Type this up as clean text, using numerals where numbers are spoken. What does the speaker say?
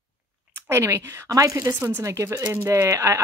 Anyway, I might put this one's and I give it in the...